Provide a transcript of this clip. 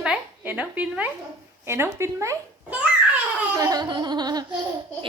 ไหมเห็นน้องปินไหมเห็นน้องปินไหม?